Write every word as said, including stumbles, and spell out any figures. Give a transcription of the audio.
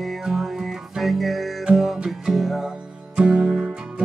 Only fake it over here.